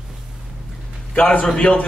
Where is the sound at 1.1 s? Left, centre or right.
Left.